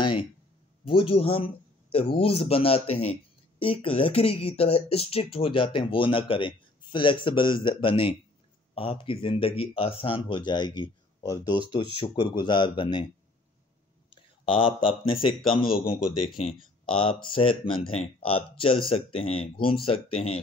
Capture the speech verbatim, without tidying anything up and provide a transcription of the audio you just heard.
वो जो हम रूल्स बनाते हैं, एक लकड़ी की तरह स्ट्रिक्ट हो जाते हैं, वो ना करें, फ्लेक्सिबल बने, आपकी ज़िंदगी आसान हो जाएगी। और दोस्तों, शुक्रगुजार बने। आप अपने से कम लोगों को देखें, आप सेहतमंद हैं, आप चल सकते हैं, घूम सकते हैं।